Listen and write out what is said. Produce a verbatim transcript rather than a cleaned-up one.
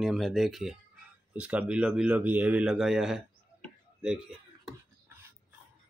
है। देखिए उसका बिलो बिलो भी हेवी लगाया है। देखिए।